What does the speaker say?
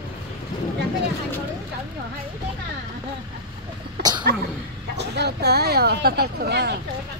Đâu tới rồi.